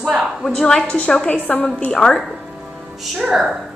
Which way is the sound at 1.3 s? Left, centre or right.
Left.